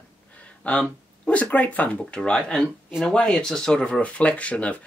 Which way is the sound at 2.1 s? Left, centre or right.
Centre.